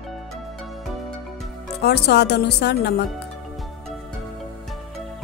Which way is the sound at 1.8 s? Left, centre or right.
Left.